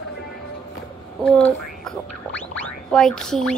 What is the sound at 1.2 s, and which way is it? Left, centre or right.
Speech, centre.